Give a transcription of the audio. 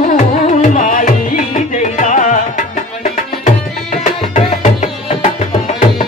माई देदा।